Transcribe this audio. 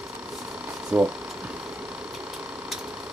So.